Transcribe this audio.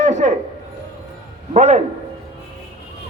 এসে বলেন।